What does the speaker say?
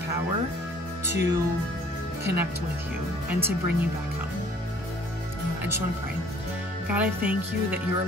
Power to connect with you and to bring you back home. I just want to pray. God, I thank you that your